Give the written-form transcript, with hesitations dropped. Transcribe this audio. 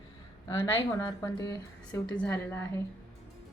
नाही होणार, पण ते शेवटी झालेलं आहे.